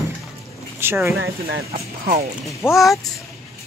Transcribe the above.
Cherry. 99 a pound. What?